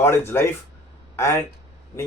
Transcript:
College life and.